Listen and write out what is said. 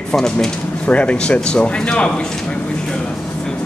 Fun of me for having said so. I know. I wish Phil.